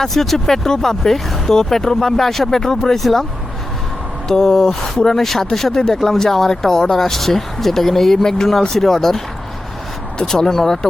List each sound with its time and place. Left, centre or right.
0.0 s speech: centre
4.3 s speech: centre
10.2 s speech: centre